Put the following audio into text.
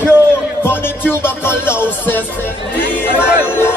Cure for the tuberculosis.